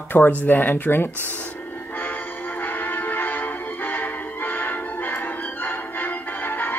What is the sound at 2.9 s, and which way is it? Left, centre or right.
Music, left.